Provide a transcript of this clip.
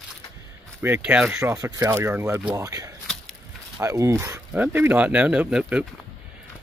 We had catastrophic failure on lead block. Maybe not. No, nope, nope, nope.